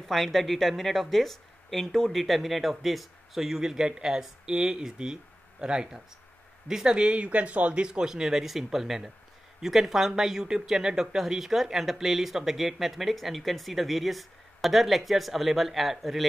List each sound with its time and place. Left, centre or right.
0.1 s speech: centre; by 7.2 s right
7.2 s speech: right
8.1 s speech: centre